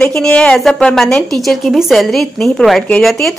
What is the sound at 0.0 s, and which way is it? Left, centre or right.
A woman's voice, centre.